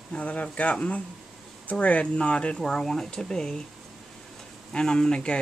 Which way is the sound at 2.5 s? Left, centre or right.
Centre.